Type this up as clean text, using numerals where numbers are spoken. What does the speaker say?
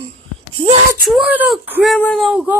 That's where the criminal goes.